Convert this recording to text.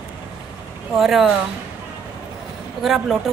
और अगर आप लौटो।